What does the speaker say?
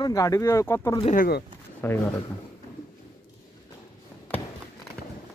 घाँटीको यो कत्रो देखेको। सही गरेको।